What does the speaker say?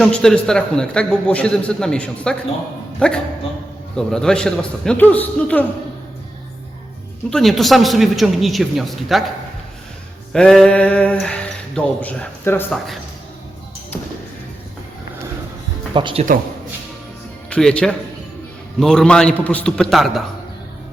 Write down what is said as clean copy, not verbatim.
1400 rachunek, tak? Bo było 700 na miesiąc, tak? No. Tak? No. Dobra, 22 stopnie. No to nie, to sami sobie wyciągnijcie wnioski, tak? Dobrze, teraz tak. Patrzcie to. Czujecie? Normalnie po prostu petarda.